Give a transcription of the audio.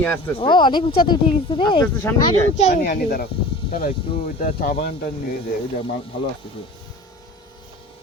আস্তে আস্তে। ও অনেক উঁচাতে উঠে গেছে রে। আস্তে আস্তে সামনে নিয়ে আয়। আনি আনি, দাঁড়াও। দাঁড়া একটু, এটা চা বাগানটা নিয়ে যায়, ওই দেখ, ভালো আসতেছে।